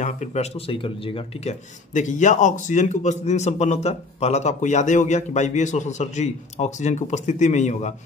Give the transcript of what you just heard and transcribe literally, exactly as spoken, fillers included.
यहाँ पर तो सही कर लीजिएगा, ठीक है। देखिए यह ऑक्सीजन की उपस्थिति में संपन्न होता है। पहला तो आपको याद ही हो गया कि वायवीय श्वसन सर जी ऑक्सीजन की उपस्थिति में ही होगा।